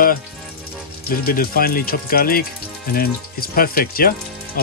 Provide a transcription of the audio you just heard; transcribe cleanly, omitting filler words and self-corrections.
A little bit of finely chopped garlic, and then it's perfect, yeah?